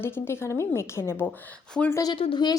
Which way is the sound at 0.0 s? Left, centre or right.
Left.